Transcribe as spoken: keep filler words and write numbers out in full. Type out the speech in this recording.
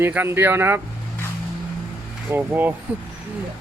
มีคันเดียวนะครับ โอ้โห